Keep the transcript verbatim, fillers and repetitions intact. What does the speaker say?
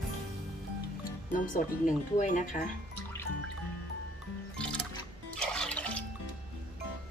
นมสดอีกหนึ่งถ้วยนะคะ